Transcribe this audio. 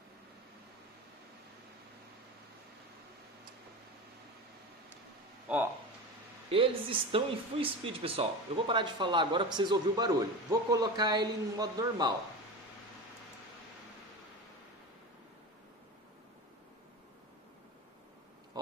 Ó, eles estão em full speed, pessoal. Eu vou parar de falar agora para vocês ouvirem o barulho. Vou colocar ele em modo normal.